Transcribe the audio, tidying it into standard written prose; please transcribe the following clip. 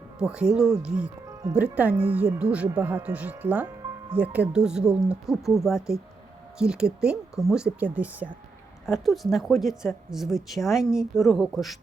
похилого віку. В Британії є дуже багато житла, яке дозволено купувати тільки тим, кому за 50. А тут знаходяться звичайні дорогокоштовні.